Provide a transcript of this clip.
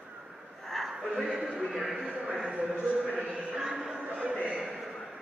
On mat 2, winner 2 for Germany, Anna Odette.